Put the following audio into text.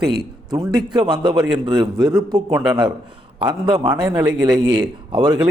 துண்டிக்க வந்தவர் என்று வெறுப்பு கொண்டனர். அந்த மனநிலையிலேயே அவர்களே.